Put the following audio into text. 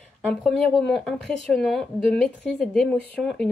Un premier roman impressionnant, de maîtrise et d'émotion, une